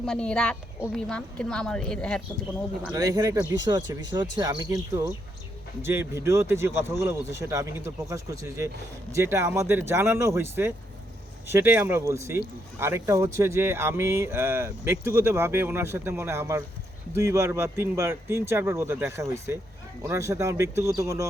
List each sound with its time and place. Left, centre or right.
0.0 s a woman's voice: centre
2.8 s speech: centre